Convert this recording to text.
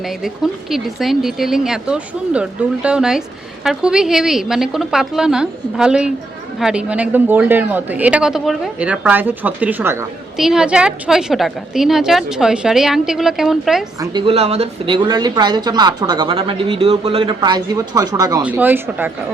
নাই। দেখুন কি ডিজাইন, ডিটেলিং এত সুন্দর, দুলটাও নাইস আর খুবই হেভি, মানে কোনো পাতলা না, ভালোই ভারী, মানে একদম গোল্ডের মতো। এটা কত পড়বে? এটার প্রাইস হচ্ছে 3600 টাকা। 3600 টাকা, 3600। আর এই আংটিগুলো কেমন প্রাইস? আংটিগুলো আমাদের রেগুলারলি প্রাইস হচ্ছে আপনার 800 টাকা, বাট আপনার ভিডিওর উপর এটা প্রাইস দিব 600 টাকা অনলি। 600 টাকা।